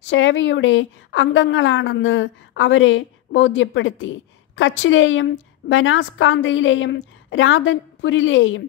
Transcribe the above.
സേവയുടെ അംഗങ്ങളാണെന്ന് അവരെ ബോധ്യപ്പെടുത്തി. കച്ചിലെയും ബനാസ്കാന്തയിലെയും രാധൻപുരിലെയും.